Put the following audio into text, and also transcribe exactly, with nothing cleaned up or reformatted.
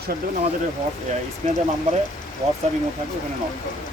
দেবেন। আমাদের স্ক্রিনে দেওয়া নাম্বারে হোয়াটসঅ্যাপ, ইমো থাকবে, ওখানে নক করবেন।